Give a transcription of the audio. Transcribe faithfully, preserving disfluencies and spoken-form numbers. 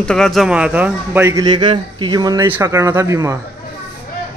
तकाजा में आया था बाइक लेकर, क्योंकि मैंने इसका करना था बीमा।